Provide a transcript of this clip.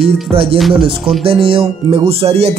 Trayéndoles contenido. Me gustaría que